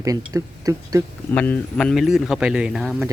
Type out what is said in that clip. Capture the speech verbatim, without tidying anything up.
เป็นตึกตึกตึกมันมันไม่ลื่นเข้าไปเลยนะฮะมันจะ